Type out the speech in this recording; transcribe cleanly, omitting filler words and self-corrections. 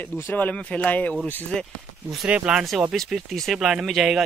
दूसरे वाले में फैला है और उसी से दूसरे प्लांट से वापस फिर तीसरे प्लांट में जाएगा।